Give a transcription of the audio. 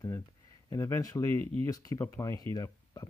And eventually you just keep applying heat up.